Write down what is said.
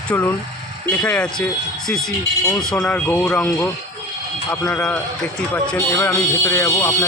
চলুন, লেখাই আছে শ্রী শ্রী ওম সোনার গৌরাঙ্গ, আপনারা দেখতেই পাচ্ছেন। এবার আমি ভেতরে যাব। আপনার।